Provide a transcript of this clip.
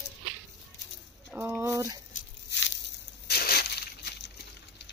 और।